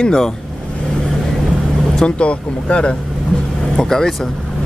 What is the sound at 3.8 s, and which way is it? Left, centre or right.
Speech, centre.